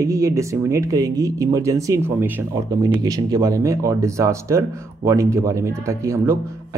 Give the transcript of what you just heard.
ये डिसेमिनेट करेंगी emergency information और कम्युनिकेशन के बारे में और डिजास्टर वार्निंग के बारे में, ताकि हम लोग।